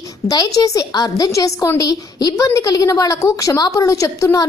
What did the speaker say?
దయచేసి అర్థం చేసుకోండి. ఇబ్బంది కలిగిన వాళ్లకు క్షమాపణలు చెప్తున్నాను.